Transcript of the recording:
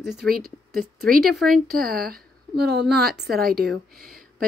The three different little knots that I do. But